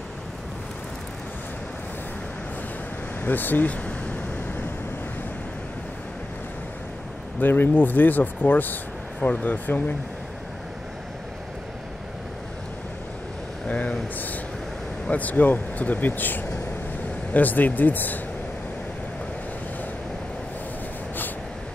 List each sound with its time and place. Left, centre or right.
3.3 s speech: left
3.7 s a sound: left
7.3 s speech: left
13.7 s speech: left